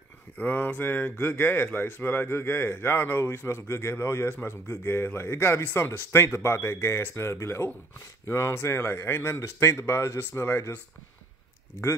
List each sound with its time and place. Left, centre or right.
0.4 s speech: left